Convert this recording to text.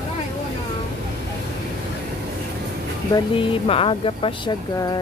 Bali, maaga pa siya, guys.